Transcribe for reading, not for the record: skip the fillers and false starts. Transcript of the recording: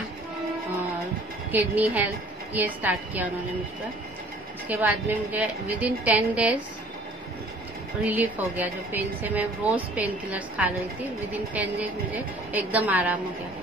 और kidney health, ये start किया उन्होंने मुझ पर। उसके बाद में मुझे with in 10 days relief हो गया। जो पेन से मैं रोज़ पेन किलर्स खा रही थी, with in 10 days मुझे एकदम आराम हो गया।